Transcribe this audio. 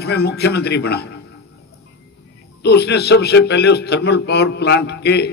में मुख्यमंत्री बना तो उसने सबसे पहले उस thermal power plant के